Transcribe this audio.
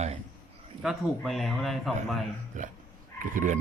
ก็ถูกไปแล้วได้สองใบ ก็คือเรือน